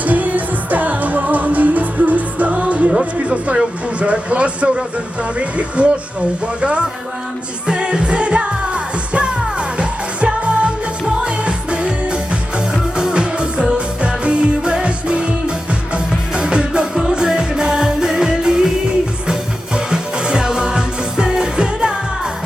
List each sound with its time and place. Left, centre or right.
0.0 s music: right
3.2 s speech: right
7.7 s music: right